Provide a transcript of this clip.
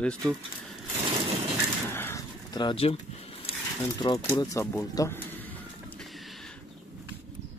Restul tragem pentru a curăța bolta.